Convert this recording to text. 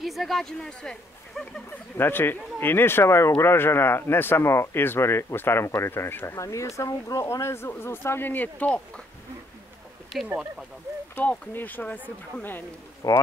I zagađeno je sve. Znači, i Nišava je ugrožena, ne samo izvori u starom koritu Nišave. Ma nije samo ona je zaustavljen je tok tim otpadom. Tok Nišave se promenio.